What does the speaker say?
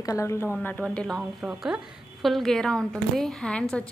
కలర్లో ఉన్నటువంటి long frock, full గేరా ఉంటుంది. హ్యాండ్స్.